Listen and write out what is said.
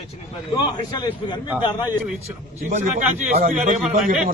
Additional SP గారు, మేము ధర్నా చేసి ఇచ్చినాం. ఇబ్బంది ఇచ్చిన కాంచి ఎస్పీ గారు ఏమన్నారంటే.